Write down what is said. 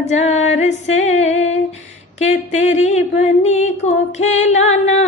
बाजार से, के तेरी बनी को खिलाना।